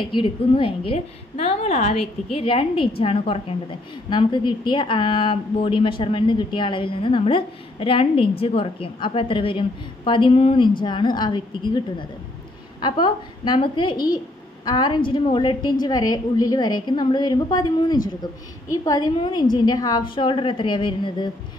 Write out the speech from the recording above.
എടുക്കുന്നു എങ്കിൽ നമ്മൾ ആ വ്യക്തിക്ക് 2 ഇഞ്ചാണ് കുറയ്ക്കേണ്ടത്. നമുക്ക് കിട്ടിയ ബോഡി മെഷർമെൻറ്റിന് കിട്ടിയ അളവിൽ നിന്ന് നമ്മൾ 2 ഇഞ്ച് കുറയ്ക്കും. അപ്പോൾ എത്ര വരും? 13 ഇഞ്ചാണ് ആ വ്യക്തിക്ക് കിട്ടുന്നത്. അപ്പോൾ നമുക്ക് ഈ 6 ഇഞ്ചിന് മുകളിൽ 8 ഇഞ്ച് വരെ ഉള്ളിൽ വരേക്കും നമ്മൾ വരുമ്പോൾ 13 ഇഞ്ച് എടുക്കും. ഈ 13 ഇഞ്ചിന്റെ ഹാഫ് ഷോൾഡർ എത്രയാണ് വരുന്നത്?